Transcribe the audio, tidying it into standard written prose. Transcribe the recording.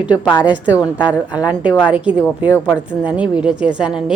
ఇటు పారేస్తూ ఉంటారు. అలాంటి వారికి ఇది ఉపయోగపడుతుందని వీడియో చేశానండి.